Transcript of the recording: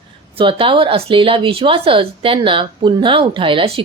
स्वतःवर असलेला विश्वासच त्यांना पुन्हा उठायला शिकवतो.